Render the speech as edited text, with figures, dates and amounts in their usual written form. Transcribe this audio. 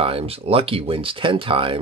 Lucky wins 10 times.